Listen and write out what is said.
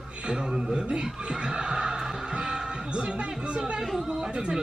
뭐라 그러는 거예요? 네. 신발 보고.